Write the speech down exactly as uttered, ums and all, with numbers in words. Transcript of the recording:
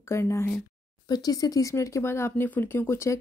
करना है। पच्चीस से तीस मिनट के बाद आपने फुल्कियों को चेक।